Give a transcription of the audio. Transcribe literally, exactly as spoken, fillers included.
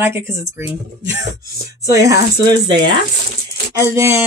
Like it because it's green. So yeah, so there's that. And then